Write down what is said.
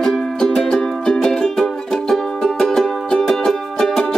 (no speech)